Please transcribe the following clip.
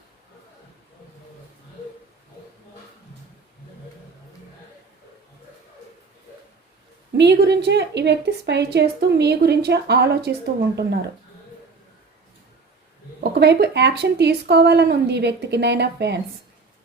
మీ గురించే ఈ వ్యక్తి స్పై చేస్తూ మీ గురించే ఆలోచిస్తూ ఉంటున్నారు. ఒకవైపు యాక్షన్ తీసుకోవాలని ఉంది ఈ వ్యక్తికి, nine of wands.